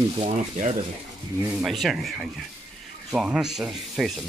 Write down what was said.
你装上赔200块钱。嗯，没事儿，哎呀，装上是费什么？